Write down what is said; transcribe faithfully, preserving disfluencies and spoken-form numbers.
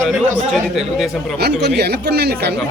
వచ్చేది తెలుగుదేశం ప్రభుత్వమే.